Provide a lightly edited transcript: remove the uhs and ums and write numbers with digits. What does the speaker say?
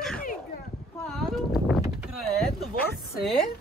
Amiga. Claro. Credo, você.